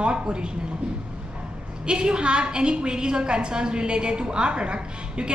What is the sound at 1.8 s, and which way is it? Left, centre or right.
A woman's voice, right.